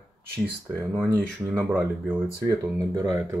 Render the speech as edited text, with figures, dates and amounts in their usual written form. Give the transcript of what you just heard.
чистые, но они еще не набрали белый цвет, он набирает его.